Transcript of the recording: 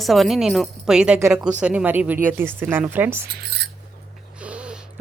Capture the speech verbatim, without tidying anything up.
అని నేను పొయ్యి దగ్గర కూర్చొని మరీ వీడియో తీస్తున్నాను ఫ్రెండ్స్.